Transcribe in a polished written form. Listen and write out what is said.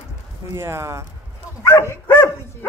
Ja. Nog een paar enkeltjes.